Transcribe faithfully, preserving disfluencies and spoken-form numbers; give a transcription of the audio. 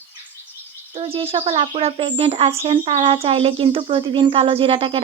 তো যে সকল আপুরা প্রেগনেন্ট আছেন তারা চাইলে কিন্তু প্রতিদিন কালো জিরাটাকে।